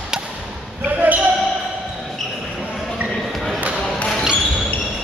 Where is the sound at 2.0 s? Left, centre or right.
Centre.